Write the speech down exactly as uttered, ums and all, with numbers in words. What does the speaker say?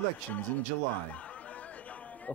Elections in July.